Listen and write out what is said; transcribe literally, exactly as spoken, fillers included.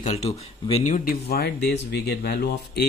Equal to, when you divide this, we get value of a.